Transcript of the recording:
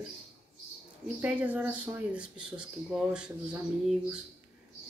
E pede as orações das pessoas que gostam, dos amigos.